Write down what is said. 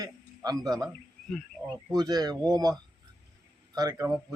ಅನ್ನದಾನ, ಪೂಜೆ, ಹೋಮ ಕಾರ್ಯಕ್ರಮ.